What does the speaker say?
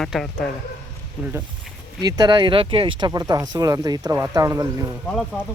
ಆಟ ಆಡ್ತಾ ಇದೆ ಎರಡು. ಈ ಥರ ಇರೋಕ್ಕೆ ಇಷ್ಟಪಡ್ತಾ ಹಸುಗಳು ಅಂತ ಈ ಥರ ವಾತಾವರಣದಲ್ಲಿ ನೀವು. ಭಾಳ ಸಾಧು.